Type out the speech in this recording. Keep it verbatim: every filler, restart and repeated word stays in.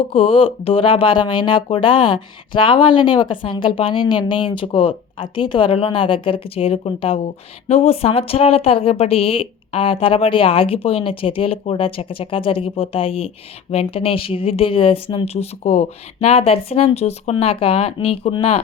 కు దూరాభారమైనా కూడా రావాలనే ఒక సంకల్పాన్ని నిర్ణయించుకో. అతి త్వరలో నా దగ్గరికి చేరుకుంటావు. నువ్వు సంవత్సరాల తరబడి తరబడి ఆగిపోయిన చర్యలు కూడా చకచకా జరిగిపోతాయి. వెంటనే షిరిడి దర్శనం చూసుకో. నా దర్శనం చూసుకున్నాక నీకున్న.